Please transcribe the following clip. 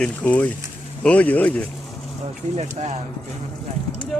কই? ওই যে, ওই যে।